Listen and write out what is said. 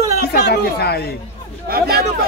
Kisa papye sa ye?